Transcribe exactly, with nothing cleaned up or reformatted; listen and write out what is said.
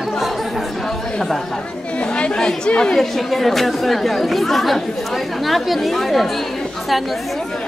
Haber. Afiyet şeker olsun. Ne yapıyorsun, iyisin? Sen nasılsın?